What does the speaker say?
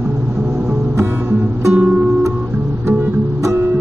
(no speech)